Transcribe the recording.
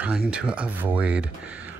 Trying to avoid.